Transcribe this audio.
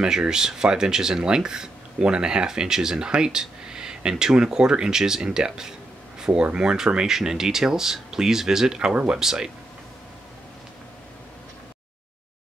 Measures 5 inches in length, 1.5 inches in height, and 2¼ inches in depth. For more information and details, please visit our website.